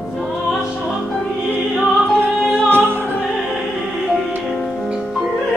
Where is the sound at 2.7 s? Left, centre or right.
Right.